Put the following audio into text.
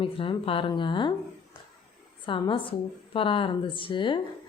காமிக்கிறேன் பாருங்கள். செம சூப்பராக இருந்துச்சு.